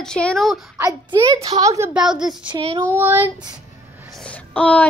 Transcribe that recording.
Channel. I did talk about this channel once on.